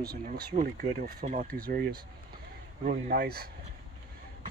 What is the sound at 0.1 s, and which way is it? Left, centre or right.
Speech, right.